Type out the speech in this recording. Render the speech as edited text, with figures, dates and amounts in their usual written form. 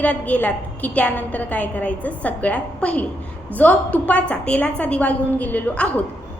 गेलात की त्यानंतर काय करायचं, सगळ्यात पहिले जो तुपाचा तेलाचा दिवा घेऊन गेलेलो आहोत.